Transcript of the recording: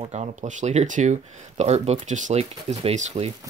Morgana plush later too. The art book just like is basically